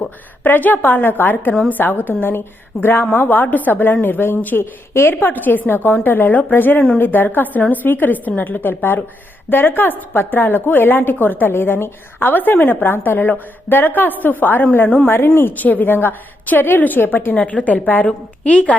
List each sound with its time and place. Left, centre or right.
0.0 s a woman's voice: left
15.5 s a woman's voice: left
17.3 s a woman's voice: left
18.0 s a woman's voice: left